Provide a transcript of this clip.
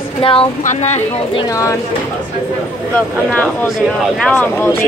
No, I'm not holding on. Look, I'm not holding on. Now I'm holding.